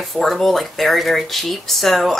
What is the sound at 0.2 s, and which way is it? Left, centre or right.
Speech, centre.